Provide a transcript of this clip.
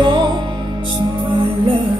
Want you, my love.